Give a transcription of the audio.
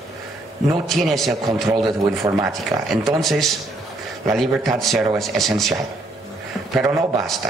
No tienes el control de tu informática, entonces la libertad cero es esencial. Pero no basta.